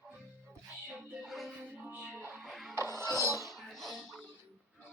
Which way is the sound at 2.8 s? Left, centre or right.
Right.